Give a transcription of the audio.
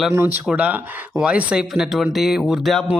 నుంచి కూడా వయసు అయిపోయినటువంటి వృద్ధాప్యం.